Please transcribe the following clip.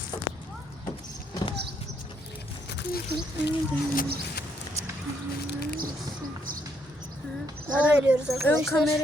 Mola veriyoruz arkadaşlar. Ön kamera.